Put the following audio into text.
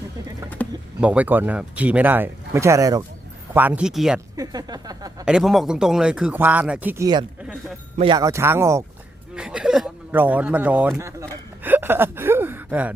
บอกไว้ก่อนนะครับ ขี่ไม่ได้ ไม่ใช่อะไรหรอก ควานขี้เกียจ อันนี้ผมบอกตรงๆเลยคือควานอะขี้เกียจ ไม่อยากเอาช้างออก ร้อนมันร้อน